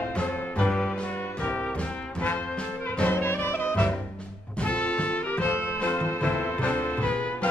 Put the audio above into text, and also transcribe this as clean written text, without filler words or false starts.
(no speech)